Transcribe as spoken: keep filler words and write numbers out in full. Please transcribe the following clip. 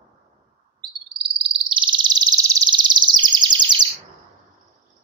(no speech)